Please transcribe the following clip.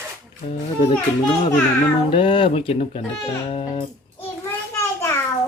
เออไปจะกินมื้อเนาะพี่น้องมาเมืองเด้อมากินน้ำกันนะครับ อีกไม่ได้เดา